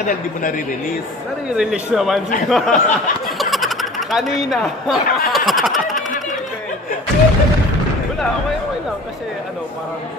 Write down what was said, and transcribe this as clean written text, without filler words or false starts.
Dahil di mo nare-release. Nare-release naman siguro. Kanina. Wala, okay lang. Kasi ano, parang